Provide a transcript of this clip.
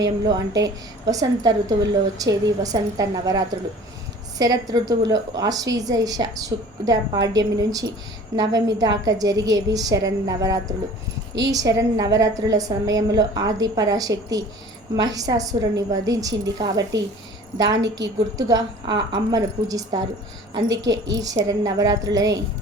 సమయంలో అంటే వసంత ఋతువుల్లో వచ్చేది వసంత నవరాత్రులు. శరత్ ఋతువులో ఆశ్వీజ శుద్ధ పాడ్యమి నుంచి నవమి దాకా జరిగేవి శరన్నవరాత్రులు. ఈ శరన్నవరాత్రుల సమయంలో ఆది పరాశక్తి మహిషాసురుని వధించింది కాబట్టి దానికి గుర్తుగా ఆ అమ్మను పూజిస్తారు. అందుకే ఈ శరన్నవరాత్రులనే.